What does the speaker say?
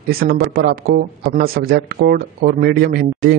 इस नंबर पर आपको अपना सब्जेक्ट कोड और मीडियम हिंदी,